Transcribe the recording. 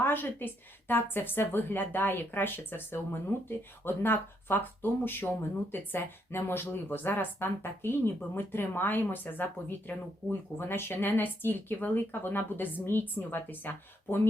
Наважитись. Так це все виглядає, краще це все оминути. Однак факт в тому, що оминути це неможливо. Зараз стан такий, ніби ми тримаємося за повітряну кульку. Вона ще не настільки велика, вона буде зміцнюватися по